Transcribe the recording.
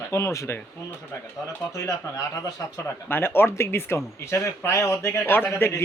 1500 টাকা। 1500 টাকা। তাহলে কত হইলো আপনার? 8700 টাকা। মানে অর্ধেক ডিসকাউন্ট। হিসাবে প্রায় অর্ধেকের অর্ধেক। কাছাকাছি।